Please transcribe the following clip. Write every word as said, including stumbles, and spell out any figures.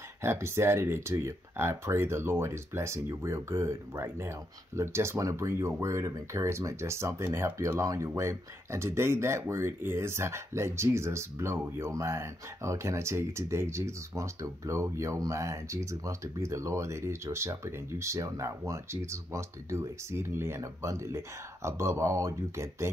Happy Saturday to you. I pray the Lord is blessing you real good right now. Look, just want to bring you a word of encouragement, just something to help you along your way. And today that word is, let Jesus blow your mind. Oh, can I tell you today, Jesus wants to blow your mind. Jesus wants to be the Lord that is your shepherd, and you shall not want. Jesus wants to do exceedingly and abundantly above all you can think.